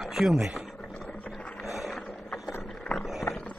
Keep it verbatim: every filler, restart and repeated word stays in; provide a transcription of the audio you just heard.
Humid.